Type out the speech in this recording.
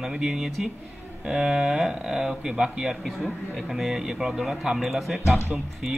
আমি দিয়ে নিয়েছি। ওকে, বাকি আর কিছু এখানে ইয়ে করার দরকার। থাম্বনেল আছে, কাস্টম ফ্রি।